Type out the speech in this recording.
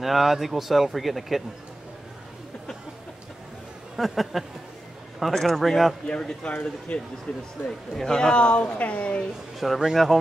No, I think we'll settle for getting a kitten. I'm not going to bring that. You ever get tired of the kitten, just get a snake. Yeah, okay. Should I bring that home?